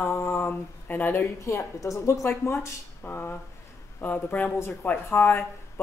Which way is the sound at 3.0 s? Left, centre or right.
Left.